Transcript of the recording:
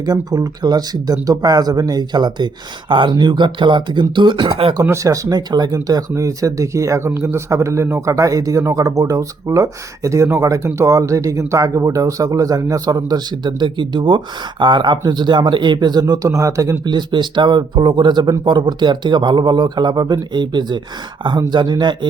থাকেন, ফুল খেলার সিদ্ধান্ত পাওয়া যাবেন এই খেলাতে। আর নিউঘাট খেলাতে কিন্তু এখনো শেষ নেই, খেলা কিন্তু এখনো হয়েছে। দেখি এখন কিন্তু সাবের আলী নৌকাটা এদিকে নৌকাটা বোর্ড হাউস করলো, এদিকে নৌকাটা কিন্তু অলরেডি কিন্তু আগে বোর্ড হাউস করলো। জানি না চরন্তের সিদ্ধান্তে কি দিব। আর আপনি যদি আমার এই পেজে নতুন হয়ে থাকেন প্লিজ পেজটা ফলো করে যাবেন, পরবর্তী আর থেকে ভালো ভালো খেলা পাবেন এই পেজে। এখন জানি না।